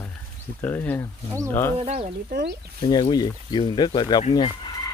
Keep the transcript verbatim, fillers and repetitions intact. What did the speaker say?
Đi tới ha. Đó. Đó rồi đi tưới. Đây nha quý vị, vườn rất là rộng nha.